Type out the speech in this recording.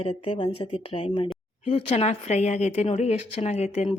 ಇರುತ್ತೆ, ಒಂದ್ಸತಿ ಟ್ರೈ ಮಾಡಿ. ಇದು ಚೆನ್ನಾಗಿ ಫ್ರೈ ಆಗೈತೆ ನೋಡಿ, ಎಷ್ಟು ಚೆನ್ನಾಗೈತೆ.